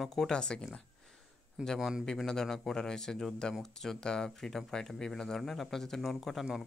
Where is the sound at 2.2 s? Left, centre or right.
Centre.